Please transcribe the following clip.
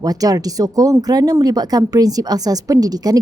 wajar disokong kerana melibatkan prinsip asas pendidikan.